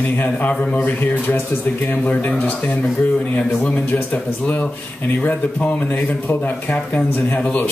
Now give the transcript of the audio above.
And he had Avram over here dressed as the gambler, Dangerous Dan McGrew, and he had the woman dressed up as Lil, and he read the poem, and they even pulled out cap guns and had a little